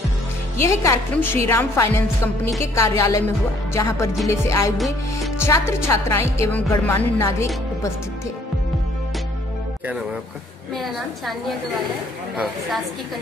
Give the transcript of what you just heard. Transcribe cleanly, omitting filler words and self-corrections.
यह कार्यक्रम Shriram finance company के कार्यालय में हुआ, जहां पर जिले से आए हुए छात्र छात्राएं एवं गणमान्य नागरिक उपस्थित थे। क्या नाम है आपका? मेरा नाम चांदनी अग्रवाल है। हाँ। शासकीय।